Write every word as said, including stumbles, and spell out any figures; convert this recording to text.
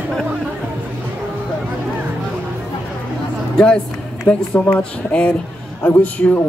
Guys, thank you so much, and I wish you a